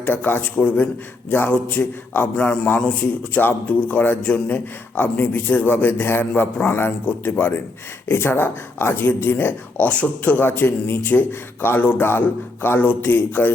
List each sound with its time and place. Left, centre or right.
0.0 s a man's voice: left
2.3 s a man's voice: centre
10.4 s speech: left